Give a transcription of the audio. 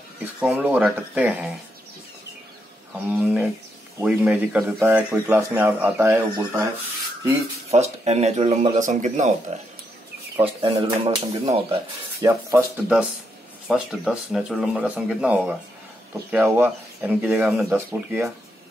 इसको हम लोग रटते हैं। हमने कोई मैजिक कर देता है, कोई क्लास में आता है, वो बोलता है कि first N natural number का सम कितना होता है, first N natural number का सम कितना होता है, या first 10 natural number का सम कितना होगा। तो क्या हुआ, एन की जगह हमने 10 पुट किया।